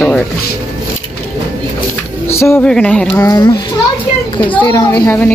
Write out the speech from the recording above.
So we're gonna head home because they don't really have any.